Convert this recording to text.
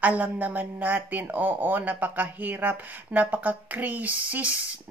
Alam naman natin, oo, napakahirap, napaka-crisis.